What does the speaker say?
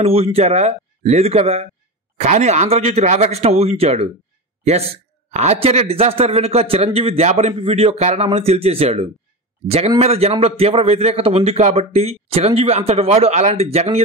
ఊహించారా? లేదు కదా. కానీ ఆంధ్రజ్యోతి రాధాకృష్ణ ఊహించాడు. ఎస్, ఆచార్య డిజాస్టర్ వెనుక చిరంజీవి దేబరింపు వీడియో కారణమని తెలియచేశాడు. జగన్ మీద జనంలో తీవ్ర వ్యతిరేకత ఉంది కాబట్టి చిరంజీవి అంతటి వాడు అలాంటి జగన్.